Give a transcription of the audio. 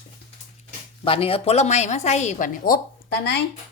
บัดนี้เอาผลไม้มาใส่อีกบัดนี้อบตาไหน